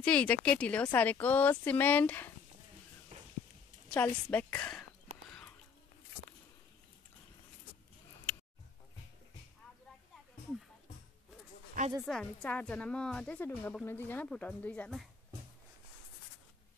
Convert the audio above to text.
चाहिँ हिजो केटीले ओसारेको सिमेन्ट 40 ब्याग। आज चाहिँ हामी चारजना मात्रै छ, ढुङ्गा बोक्ने दुईजना, फुटाउने दुईजना।